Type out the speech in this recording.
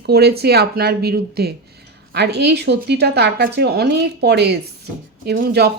করেছে আপনার বিরুদ্ধে। আর এই সত্যিটা তার কাছে অনেক পরে এসছে এবং যখন